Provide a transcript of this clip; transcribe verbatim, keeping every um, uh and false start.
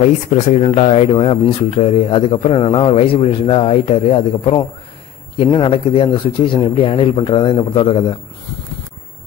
Wise பிரசிடெண்ட்டாக ஆகிடுவேன் அப்படின்னு சொல்கிறாரு. அதுக்கப்புறம் என்னென்னா அவர் வைஸ் பிரசிடெண்ட்டாக ஆகிட்டாரு. அதுக்கப்புறம் என்ன நடக்குது, அந்த சுச்சுவேஷன் எப்படி ஹேண்டில் பண்ணுறதா இந்த படத்தோட கதை.